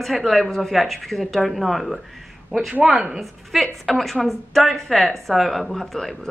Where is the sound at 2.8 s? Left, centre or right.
Centre.